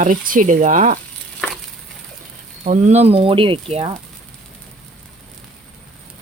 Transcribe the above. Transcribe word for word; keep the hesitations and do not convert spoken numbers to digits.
മറിച്ചിടുക, ഒന്ന് മൂടി വെക്കുക.